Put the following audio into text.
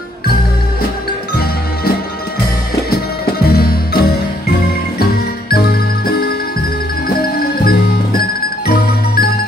(no speech)